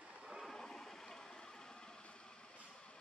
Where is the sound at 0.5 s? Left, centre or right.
Centre.